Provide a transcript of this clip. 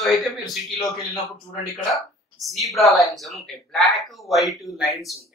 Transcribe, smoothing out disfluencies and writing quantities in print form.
అయితే మీరు సిటీలోకి వెళ్ళినప్పుడు చూడండి, ఇక్కడ జీబ్రా లైన్స్ అని ఉంటాయి, black white lines ఉంటాయి.